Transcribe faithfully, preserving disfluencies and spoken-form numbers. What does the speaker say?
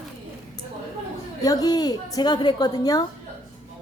여기 제가 그랬거든요.